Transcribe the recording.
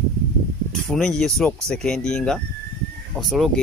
Tufune engeri gyetusobola okusekendinga osobole.